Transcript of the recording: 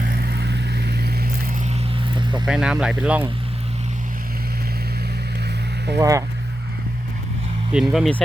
ฝนตกให้น้ำไหลเป็นร่อง เพราะว่า ดินก็มี